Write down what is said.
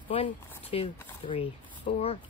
1, 2, 3, 4.